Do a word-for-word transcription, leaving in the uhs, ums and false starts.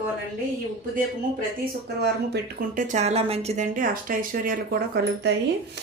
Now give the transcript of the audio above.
ఈ ఉప్పు దీపము ప్రతి శుక్రవారము పెట్టుకుంటే చాలా మంచిదండి. అష్ట ఐశ్వర్యాలు కూడా కలుగుతాయి.